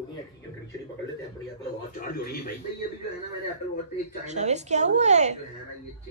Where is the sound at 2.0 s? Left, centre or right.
Left.